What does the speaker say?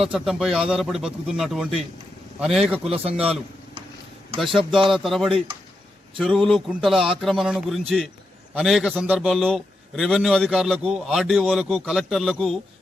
చట్టంపై ఆధారపడి బతుకుతున్నటువంటి అనేక కుల సంఘాలు దశాబ్దాల తరబడి చెరువులు, కుంటల ఆక్రమణను గురించి అనేక సందర్భాల్లో రెవెన్యూ అధికారులకు, ఆర్డీఓలకు, కలెక్టర్లకు